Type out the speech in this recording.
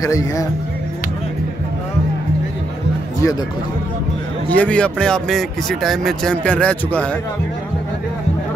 रही हैं। ये देखो जी, ये भी अपने आप में किसी टाइम में चैंपियन रह चुका है।